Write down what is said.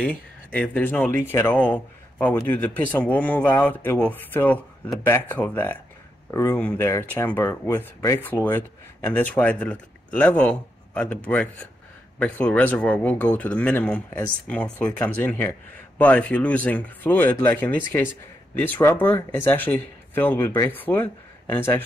If there's no leak at all, what we'll do, the piston will move out, it will fill the back of that room there, chamber, with brake fluid, and that's why the level of the brake fluid reservoir will go to the minimum as more fluid comes in here. But if you're losing fluid, like in this case, this rubber is actually filled with brake fluid, and it's actually